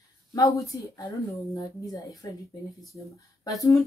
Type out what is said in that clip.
Mawukuthi, I don't know, ngakubiza a friend with benefits noma, but umuntu.